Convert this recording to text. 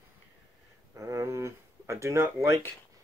I do not like